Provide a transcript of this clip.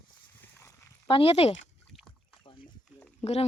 पाणी येते काय गरम?